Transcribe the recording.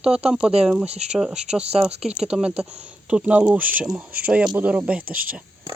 То там подивимося, що це, скільки то ми тут налущимо, що я буду робити ще.